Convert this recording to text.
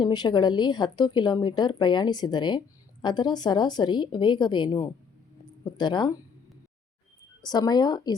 ನಿಮಿಷಗಳಲ್ಲಿ 10 ಕಿಲೋಮೀಟರ್ ಪ್ರಯಾಣಿಸಿದರೆ ಅದರ ಸರಾಸರಿ ವೇಗವೇನು? ಉತ್ತರ: ಸಮಯ.